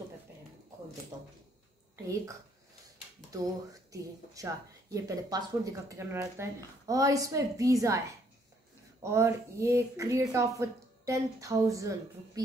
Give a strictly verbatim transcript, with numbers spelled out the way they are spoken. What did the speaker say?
तो मैं पहले खोल देता हूँ। एक दो तीन चार, ये पहले पासपोर्ट दिखा के करना रहता है। और इसमें वीज़ा है और ये create of ten thousand rupees.